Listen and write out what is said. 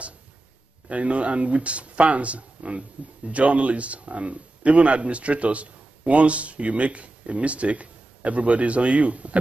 You know, and with fans and journalists and even administrators, once you make a mistake, everybody is on you.